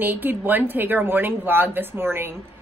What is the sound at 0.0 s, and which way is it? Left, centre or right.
A woman's voice, right.